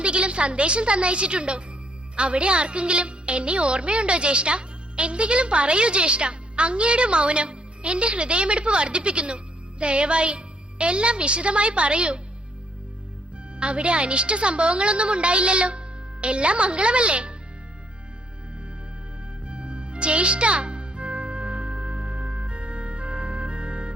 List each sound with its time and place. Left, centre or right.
0.0 s a woman's voice: right
13.6 s a woman's voice: right
19.5 s music: right